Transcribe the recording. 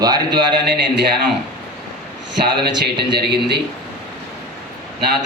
వారి ద్వారానే నేను ధ్యానం సాధన చేయటం జరిగింది. నా.